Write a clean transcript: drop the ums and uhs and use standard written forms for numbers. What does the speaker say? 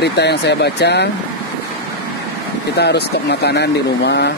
Berita yang saya baca, kita harus stok makanan di rumah.